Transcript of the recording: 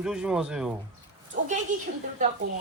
조심하세요. 쪼개기 힘들다고.